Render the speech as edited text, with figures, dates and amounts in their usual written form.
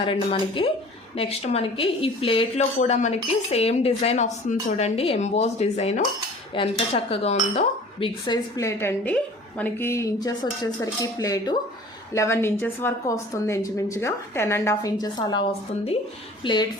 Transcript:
మనకి. నెక్స్ట్ మనకి ఈ ప్లేట్లో కూడా మనకి సేమ్ డిజైన్ వస్తుంది చూడండి. ఎంబోస్ డిజైన్ ఎంత చక్కగా ఉందో. Big size plate అండి. మనకి ఇంచెస్ వచ్చేసరికి ప్లేటు 11 ఇంచెస్ వరకు వస్తుంది, ఇంచుమించుగా 10.5 ఇంచెస్ అలా వస్తుంది ప్లేట్.